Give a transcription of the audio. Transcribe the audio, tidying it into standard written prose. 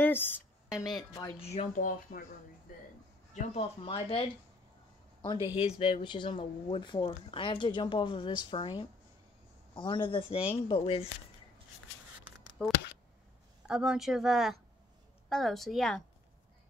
This I meant by jump off my brother's bed. Jump off my bed onto his bed, which is on the wood floor. I have to jump off of this frame onto the thing, but with a bunch of pillows. So yeah.